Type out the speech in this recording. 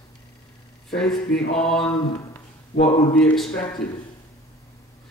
Faith beyond what would be expected.